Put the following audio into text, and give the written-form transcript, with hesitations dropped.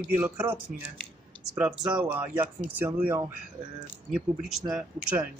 Wielokrotnie sprawdzała, jak funkcjonują niepubliczne uczelnie.